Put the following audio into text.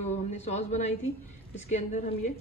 तो हमने सॉस बनाई थी, इसके अंदर हम ये।